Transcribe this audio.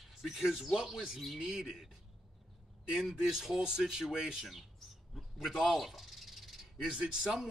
Because what was needed in this whole situation with all of them is that